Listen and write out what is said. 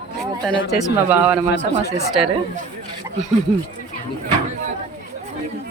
తను వచ్చేసి మా బావ అనమాట, మా సిస్టర్.